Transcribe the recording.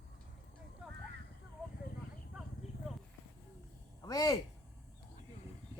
Awe.